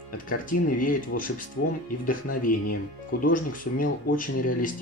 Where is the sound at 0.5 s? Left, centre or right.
Left.